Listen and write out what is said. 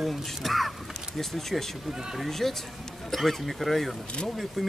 Солнечная. Если чаще будем приезжать в эти микрорайоны, многое поменяется.